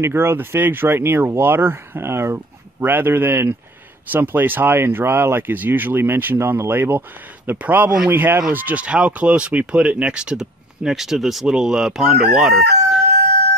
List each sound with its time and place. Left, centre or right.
0.0 s speech: right; by 13.0 s centre